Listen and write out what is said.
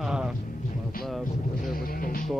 My love for the lyrical.